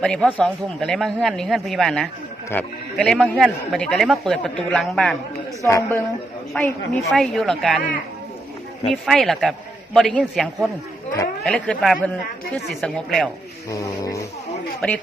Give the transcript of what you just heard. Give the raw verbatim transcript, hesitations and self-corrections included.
บัดนี้พอสองทุ่มก็เลยมาเฮือนนี่เฮือนพยาบาลนะ ครับ ก็เลยมาเฮือนบัดนี้ก็เลยมาเปิดประตูหลังบ้านซองเบิงไฟมีไฟอยู่ละกัน มีไฟละกับบ่ได้ยินเสียงคน ครับ ก็เลยคิดว่าเพิ่นคือสิสงบแล้ว อืม บัดนี้